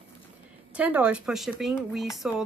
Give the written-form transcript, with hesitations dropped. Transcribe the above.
$10 plus shipping. We sold